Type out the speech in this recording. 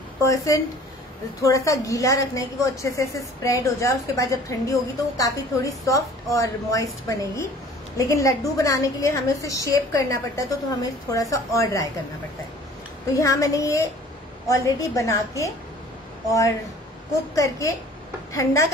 Percent थोड़ा सा गीला रखना है कि वो अच्छे से ऐसे स्प्रेड हो जाए। उसके बाद जब ठंडी होगी तो वो काफ़ी थोड़ी सॉफ्ट और मॉइस्ट बनेगी। लेकिन लड्डू बनाने के लिए हमें उसे शेप करना पड़ता है, तो हमें थोड़ा सा और ड्राई करना पड़ता है। तो यहाँ मैंने ये ऑलरेडी बना के और कुक करके ठंडा।